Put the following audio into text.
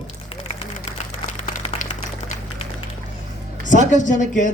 ಸಾಕಷ್ಟು ಜನಕ್ಕೆ.